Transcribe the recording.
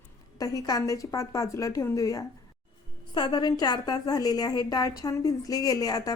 आता ही कांद्याची पात बाजूला ठेवून देऊया. साधारण 4 तास झालेले आहे. डाळ छान भिजली गेली. आता.